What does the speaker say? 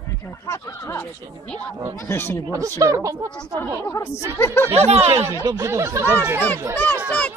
Jeszcze nie było A to z torbą, po co z torbą? Będzie mu ciężej, dobrze, dobrze, dobrze, dobrze.